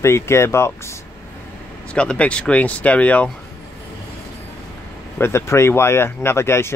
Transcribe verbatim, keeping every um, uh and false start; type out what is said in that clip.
Speed gearbox. It's got the big screen stereo with the pre-wire navigation.